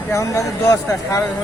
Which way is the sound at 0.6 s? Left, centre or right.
Left.